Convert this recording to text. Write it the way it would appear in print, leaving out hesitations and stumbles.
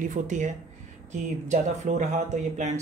होती है कि ज़्यादा फ्लो रहा तो ये प्लांट्स।